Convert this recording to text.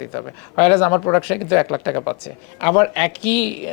দিতে হবে। হয়রাজ আমার প্রোডাকশনে কিন্তু 1 লাখ টাকা পাচ্ছে। আবার একই